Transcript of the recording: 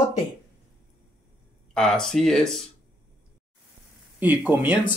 Así es. Y comienza.